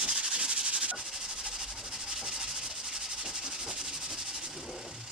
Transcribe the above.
(no speech)